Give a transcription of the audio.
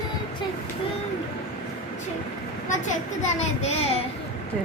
செக்கு செக்கு தானே இது?